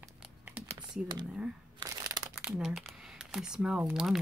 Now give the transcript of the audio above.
You can see them there. And they smell wonderful.